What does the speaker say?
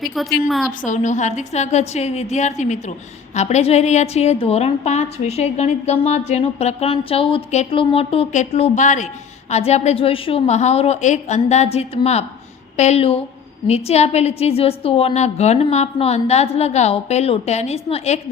કોચિંગમાં આપ સૌનું હાર્દિક સ્વાગત છે. વિદ્યાર્થી મિત્રો, આપણે જોઈ રહ્યા છીએ ધોરણ 5, વિષય ગણિત ગમત, જેનું પ્રકરણ 14, કેટલું મોટું કેટલું ભારે. આજે આપણે જોઈશું મહાવરો 1, અંદાજિત માપ. પહેલું, નીચે આપેલી ચીજ વસ્તુઓના ઘન માપનો અંદાજ લગાવો. પહેલું, ટેનિસનો એક.